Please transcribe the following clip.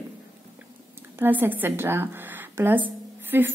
Plus etcetera plus.